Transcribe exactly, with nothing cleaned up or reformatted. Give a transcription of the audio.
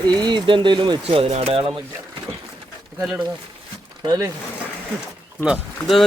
ഈ ഇതെന്തേലും വെച്ചോ അതിന് അടയാളം വെക്കാം. കല്ലെടുക്കാം. എന്നാ ഇത്.